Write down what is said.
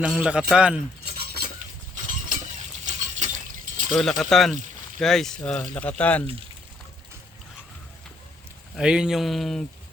Ng lakatan. Ito lakatan, guys, lakatan. Ayun yung